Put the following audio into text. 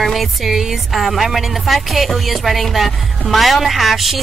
Mermaid Series. I'm running the 5K, Ilia's running the mile and a half. She